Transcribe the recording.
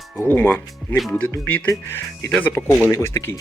Гума не буде дубіти. Іде запакований ось такий.